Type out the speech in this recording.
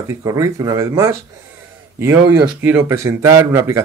Francisco Ruiz una vez más y hoy os quiero presentar una aplicación.